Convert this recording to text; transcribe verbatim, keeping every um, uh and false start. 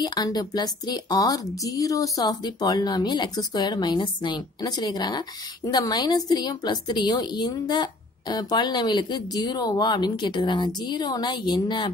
And plus three are zeros of the polynomial x squared minus nine. என்ன சொல்லியிருக்கிறாங்க? இந்த minus த்ரீயும் plus த்ரீயும் இந்த பாலினாமியலுக்கு ஜீரோவா அப்படின்னு கேட்டிருக்கிறாங்க. ஜீரோனா என்ன?